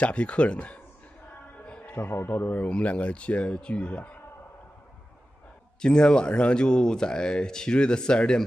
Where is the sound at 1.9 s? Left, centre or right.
Left.